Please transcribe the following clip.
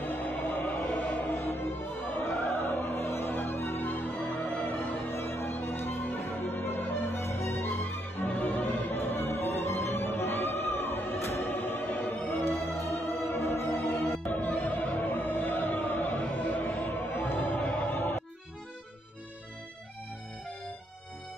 (no speech)